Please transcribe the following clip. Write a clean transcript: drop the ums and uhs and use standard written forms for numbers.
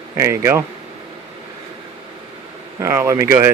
There you go. Let me go ahead.